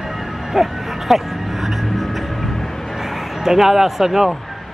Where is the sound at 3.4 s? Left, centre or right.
Centre.